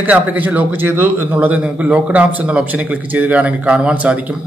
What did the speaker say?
Application lock ചെയ്തു എന്നുള്ളത് നിങ്ങൾക്ക് ലോക്ക്ഡ് ആപ്സ് എന്നുള്ള ഓപ്ഷനിൽ ക്ലിക്ക് ചെയ്യുകയാണെങ്കിൽ കാണുവാൻ സാധിക്കും.